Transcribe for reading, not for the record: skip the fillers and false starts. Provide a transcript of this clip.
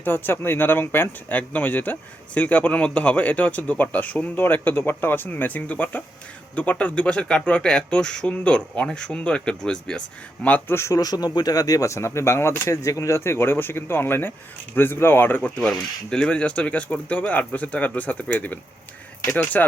এটা হচ্ছে আপনার ইনার এবং প্যান্ট, একদম এই যেটা সিল্ক কাপড়ের মধ্যে হবে। এটা হচ্ছে দোপাট্টা, সুন্দর একটা দোপাট্টা আছেন, ম্যাচিং দোপাট্টা। দোপাট্টার দুপাশের কাটওয়ার্কটা এত সুন্দর, অনেক সুন্দর একটা ড্রেস বিয়াস। মাত্র 1690 টাকা দিয়ে পাচ্ছেন। আপনি বাংলাদেশের যে কোনো জায়গা থেকে ঘরে বসে কিন্তু অনলাইনে ড্রেসগুলো অর্ডার করতে পারবেন। ডেলিভারি চার্জটা বিকাশ করতে হবে আর ড্রেসের টাকা ড্রেস হাতে পেয়ে দিবেন। এটা হচ্ছে।